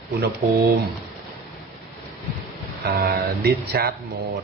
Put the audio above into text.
อุณหภูมิ discharge mode.